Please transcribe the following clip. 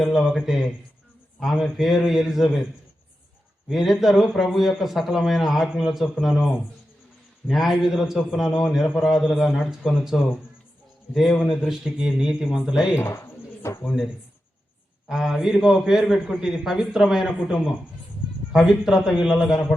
ఒకతే, ఆమె పేరు ఎలిజబెత్. వీరిద్దరూ ప్రభు యొక్క సకలమైన ఆజ్ఞల చొప్పునను న్యాయ విధుల చొప్పునను నిరపరాధులుగా నడుచుకొనుచు దేవుని దృష్టికి నీతిమంతులై ఉండేది. వీరికి ఒక పేరు పెట్టుకుంటే ఇది పవిత్రమైన కుటుంబం. పవిత్రత వీళ్ళలో కనపడుతుంది.